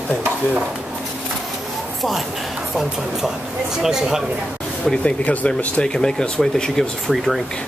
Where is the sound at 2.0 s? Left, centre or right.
Centre.